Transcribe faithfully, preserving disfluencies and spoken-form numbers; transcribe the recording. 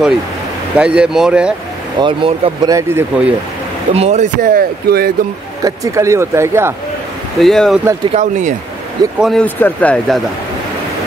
Sorry guys, ये मोर है और मोर का वैरायटी देखो। ये तो मोर इसे क्यों एकदम कच्ची कली होता है क्या, तो ये उतना टिकाऊ नहीं है। ये कौन यूज़ करता है ज़्यादा?